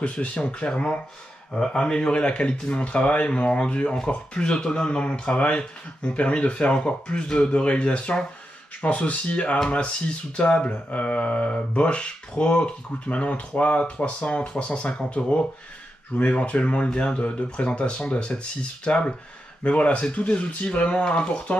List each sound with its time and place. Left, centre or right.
0.0 s speech: left